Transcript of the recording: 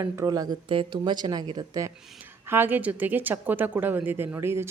Control ಆಗುತ್ತೆ, ತುಂಬ ಚೆನ್ನಾಗಿರುತ್ತೆ. ಹಾಗೆ ಜೊತೆಗೆ ಚಕ್ಕೋತ ಕೂಡ ಬಂದಿದೆ ನೋಡಿ. ಇದು.